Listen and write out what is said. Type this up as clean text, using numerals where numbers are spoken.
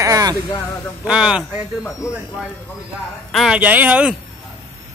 Bình ga nó trong cốp. Anh em chưa mở cốp lên quay có bình ga đấy. À vậy hả?